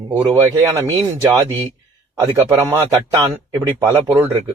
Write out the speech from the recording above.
ஒரு வகையான மீன் ஜாதி, அதுக்கப்புறமா தட்டான், இப்படி பல பொருள் இருக்கு.